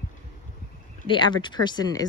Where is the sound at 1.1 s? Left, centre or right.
Centre.